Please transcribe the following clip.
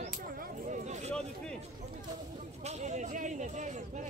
Vem aí, Inês, vem aí, Inês.